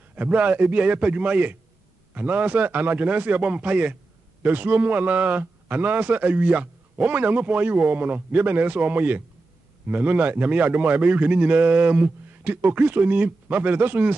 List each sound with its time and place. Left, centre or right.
0.3 s a man's voice: right